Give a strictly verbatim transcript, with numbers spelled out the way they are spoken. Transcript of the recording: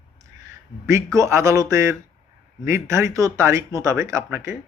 বিজ্ঞ আদালতের নির্ধারিত তারিখ মোতাবেক আপনাকে।